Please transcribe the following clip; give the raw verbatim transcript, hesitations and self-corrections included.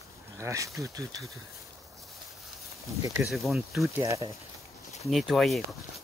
Arrache tout, tout, tout, tout. En quelques secondes, tout est nettoyé, quoi.